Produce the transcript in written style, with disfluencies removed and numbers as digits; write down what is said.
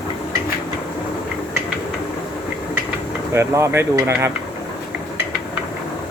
เปิดรอบให้ดูนะครับ